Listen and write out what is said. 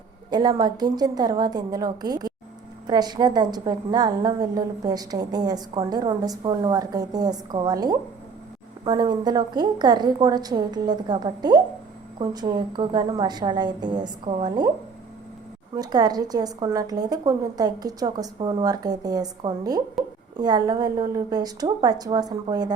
ఇలా మగ్గించిన తర్వాత ఇందులోకి ఫ్రెష్గా దంచిపెట్టిన అల్లం వెల్లుల్లి పేస్ట్ అయితే వేసుకోండి. 2 స్పూన్ల వరకు అయితే వేసుకోవాలి. మనం ఇందులోకి కర్రీ కూడా చేయట్లేదు కాబట్టి కొంచెం ఎక్కువగానే మసాలా అయితే వేసుకోవాలి. మీరు కర్రీ చేసుకున్నట్లయితే కొంచెం తగ్గించి 1 స్పూన్ వరకు అయితే వేసుకోండి. ఈ అల్లం వెల్లుల్లి పేస్టు పచ్చివాసన పోయేదాకా.